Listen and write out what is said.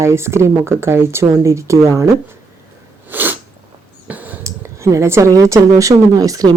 ഐസ്ക്രീമൊക്കെ കഴിച്ചുകൊണ്ടിരിക്കുകയാണ്. ഇന്നലെ ചെറിയ ജലദോഷം വന്നു, ഐസ്ക്രീം.